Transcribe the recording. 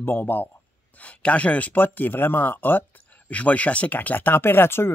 Le bon bord. Quand j'ai un spot qui est vraiment hot, je vais le chasser quand la température